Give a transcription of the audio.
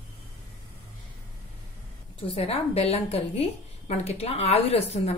చూసారా, బెల్లం కలిగి మనకి ఇట్లా ఆవిరి వస్తుంది.